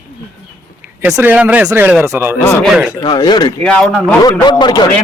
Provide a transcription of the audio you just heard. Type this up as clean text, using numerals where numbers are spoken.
ಹೆಸರು ಹೇಳಂದ್ರೆ ಹೆಸರು ಹೇಳಿದಾರೆ ಸರ್ ಅವ್ರು. ಹೆಸರು ಕೂಡ ಹೇಳಿದ್ದಾರೆ. ಹೇಳ್ರಿ. ಈಗ ಅವನ್ನ ನೋಟ್ ಮಾಡ್ಕೊಳ್ಳಿ.